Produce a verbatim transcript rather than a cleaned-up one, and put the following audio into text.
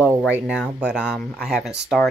Low right now, but um, I haven't started.